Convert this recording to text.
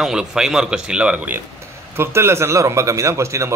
உங்களுக்கு 5 மார்க் கொஸ்டினில் வரக்கூடியது. ஃபிஃப்த் லெசனில் ரொம்ப கம்மி தான். Question number.